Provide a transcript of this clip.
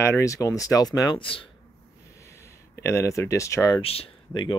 Batteries go on the StealthMounts, and then if they're discharged, they go